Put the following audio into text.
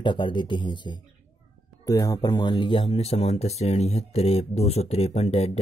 उल्टा कर देते हैं इसे। तो यहाँ पर मान लिया हमने समांतर श्रेणी है 253 डैश।